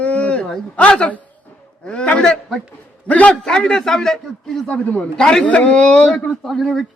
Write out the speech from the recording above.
আর চাবি দে, চাবি দে, চাবি দে। কি চাবি দেবো আমি? গাড়ির চাবি। কোনো চাবি নেই।